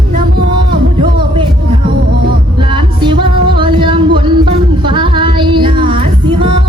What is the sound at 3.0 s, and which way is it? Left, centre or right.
Music, centre.